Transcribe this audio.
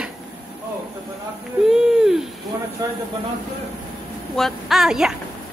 Oh, the binocular? You want to try the binocular? What? Ah, yeah.